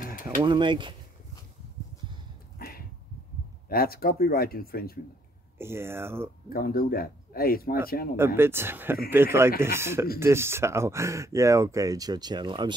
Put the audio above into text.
I want to make... That's copyright infringement. Yeah. Can't do that. Hey, it's my channel, man. A bit like this style. Yeah, okay, it's your channel. I'm